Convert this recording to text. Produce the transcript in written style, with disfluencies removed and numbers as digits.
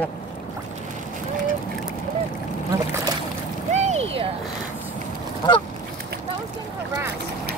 Hey! That was being harassed.